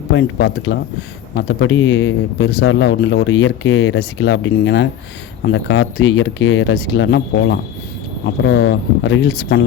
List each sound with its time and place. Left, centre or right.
0.1 s speech: left